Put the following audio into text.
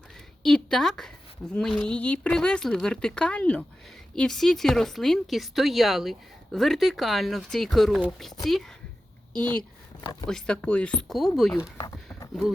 І так в мені її привезли вертикально. І всі ці рослинки стояли вертикально в цій коробці. І ось такою скобою були.